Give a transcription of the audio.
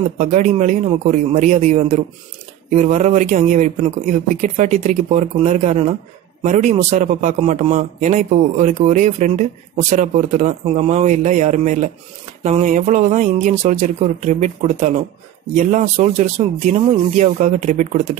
அந்த பகாடி மேலேயும் நமக்கு ஒரு மரியாதை வந்துடும். இவர் வர்ற வரைக்கும் அங்கேயே வெயிட் பண்ணிக்கும். இவர் பிக்கெட் 43க்கு போகிறதுக்கு இன்னொரு காரணம், மறுபடியும் முஷாரப்பை பார்க்க மாட்டோமா? ஏன்னா இப்போ அவருக்கு ஒரே ஃப்ரெண்டு முஷாரப் ஒருத்தர் தான், அவங்க அம்மாவே இல்லை, யாருமே இல்லை. நம்ம எவ்வளவுதான் இந்தியன் சோல்ஜருக்கு ஒரு ட்ரிபியூட் கொடுத்தாலும் எல்லா சோல்ஜர்ஸும் தினமும் இந்தியாவுக்காக ட்ரிபியூட் கொடுத்துட்டு.